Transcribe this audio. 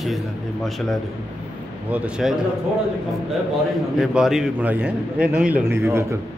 چیز نا، یہ ماشاءاللہ دیکھو، بہت اچھا ہے۔ اچھا، تھوڑا جہا کم ہے، باری نویں۔ یہ باری بھی بنائی ہے، یہ نویں لگنی بھی بالکل۔